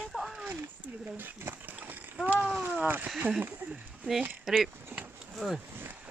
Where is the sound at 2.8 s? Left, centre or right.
Right.